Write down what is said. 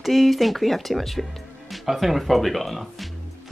Do you think we have too much food? I think we've probably got enough.